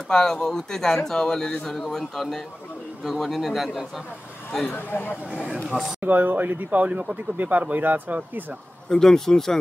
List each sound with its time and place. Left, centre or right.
0.1 s speech: centre
4.6 s speech: left
5.5 s speech: centre
5.9 s speech: right
8.8 s speech: centre